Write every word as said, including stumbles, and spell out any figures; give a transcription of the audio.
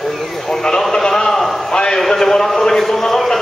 そんなだったかな、前寄せてもらった時そんなだった。